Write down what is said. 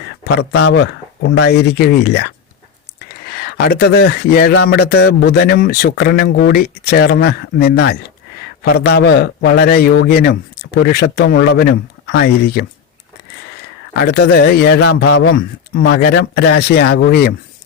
ഭർത്താവ് ഉണ്ടായിരിക്കുകയില്ല. അടുത്തത് ഏഴാമിടത്ത് ബുധനും ശുക്രനും കൂടി ചേർന്ന് നിന്നാൽ ഭർത്താവ് വളരെ യോഗ്യനും പുരുഷത്വമുള്ളവനും ആയിരിക്കും. അടുത്തത് ഏഴാം ഭാവം മകരം രാശിയാകുകയും